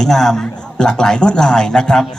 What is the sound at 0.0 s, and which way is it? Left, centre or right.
A man's voice, centre.